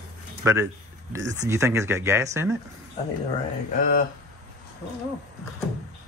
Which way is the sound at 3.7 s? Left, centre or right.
Left.